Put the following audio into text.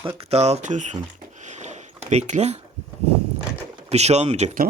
Bak dağıtıyorsun. Bekle. Bir şey olmayacak, tamam.